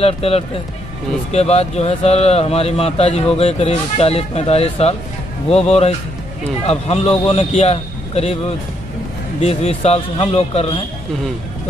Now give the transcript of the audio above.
लड़ते लड़ते। उसके बाद जो है सर हमारी माता जी हो गए करीब 40-45 साल, वो बो रही थी। अब हम लोगों ने किया करीब 20-20 साल से हम लोग कर रहे हैं। तो।